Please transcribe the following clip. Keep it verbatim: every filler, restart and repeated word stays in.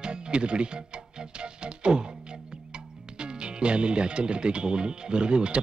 ഇത് പിടി. ഓ, ഞാൻ നിന്റെ അച്ഛന്റെ അടുത്തേക്ക് പോകുന്നു. വെറുതെ ഒച്ച.